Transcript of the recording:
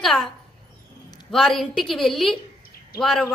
వారి ఇంటికి వెళ్ళి వారు.